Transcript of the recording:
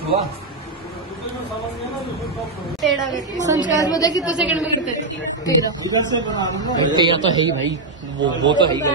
टेढ़ा करके। संस्कार पता है कितने सेकंड में करते हैं? 13। 13 तो है ही भाई, वो तो है ही।